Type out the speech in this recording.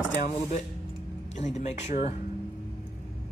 Down a little bit. You need to make sure.